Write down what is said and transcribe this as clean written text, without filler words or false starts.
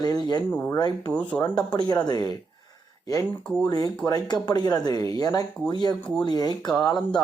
என் உழைப்பு சுரண்டப்படுகிறது. என் கூலி குறைக்கப்படுகிறது. எனக்குரிய கூலியை காலம்.